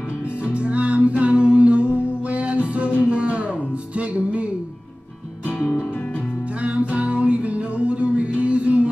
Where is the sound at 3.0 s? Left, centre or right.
Right.